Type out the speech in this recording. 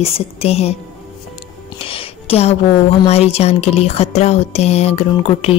सकते हैं? क्या वो हमारी जान के लिए ख़तरा होते हैं अगर उनको ट्रीट?